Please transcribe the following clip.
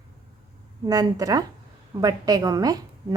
ನಂತರ ಬಟ್ಟೆಗೊಮ್ಮೆ.